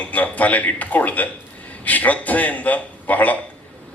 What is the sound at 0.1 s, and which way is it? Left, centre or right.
A man's voice, left.